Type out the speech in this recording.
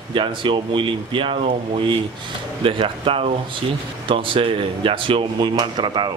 Ya han sido muy limpiados, muy desgastados, ¿sí? Entonces ya ha sido muy maltratado.